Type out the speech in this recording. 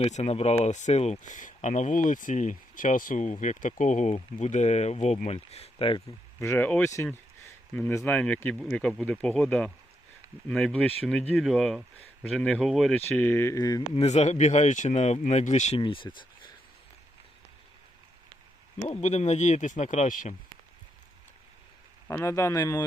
Набрала силу, а на вулиці часу як такого буде в обмаль. Так як вже осінь, ми не знаємо, яка буде погода найближчу неділю, а вже не говорячи, не забігаючи на найближчий місяць. Ну, будемо надіятись на краще. А на даному